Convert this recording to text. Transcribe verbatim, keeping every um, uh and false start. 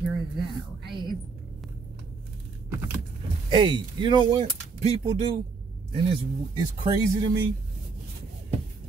Here though. I Hey, you know what people do? And it's it's crazy to me.